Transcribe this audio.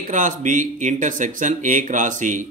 A cross B intersection A cross C.